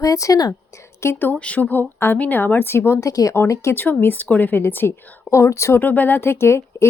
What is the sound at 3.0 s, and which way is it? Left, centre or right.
Speech, left.